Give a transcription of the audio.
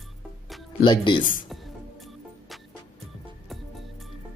Like this.